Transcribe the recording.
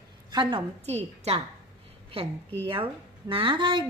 ขนมจีบจาก แผ่นเกี๊ยวนะถ้า